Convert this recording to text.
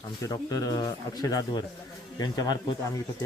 आमचे डॉक्टर अक्षय जाधवर यांच्यामार्फत आम्ही इथं.